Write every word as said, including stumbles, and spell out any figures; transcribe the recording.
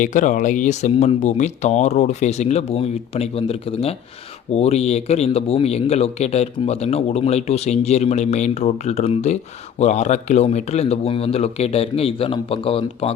Acre அழகிய செம்மண் பூமி, தார் ரோடு ஃபேஸிங்கில் பூமி விற்பனைக்கு வந்திருக்குதுங்க. ஒரு ஏக்கர். இந்த பூமி எங்கே லொக்கேட் ஆயிருக்குன்னு பார்த்தீங்கன்னா, உடுமலை டு செஞ்சேரிமலை மெயின் ரோட்டிலிருந்து ஒரு அரை கிலோமீட்டரில் இந்த பூமி வந்து லொக்கேட் ஆயிருக்குங்க. இதுதான் நம்ம பக்கம் வந்து பார்க்க.